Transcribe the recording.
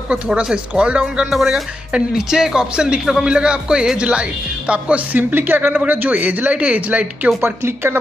आपको थोड़ा सा स्क्रॉल डाउन करना पड़ेगा एंड नीचे एक ऑप्शन दिखने को मिलेगा आपको एज लाइट। तो आपको सिंपली क्या करना पड़ेगा, जो एज लाइट है एज लाइट के ऊपर क्लिक करना।